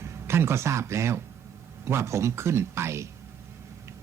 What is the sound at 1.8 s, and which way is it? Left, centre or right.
Speech, right.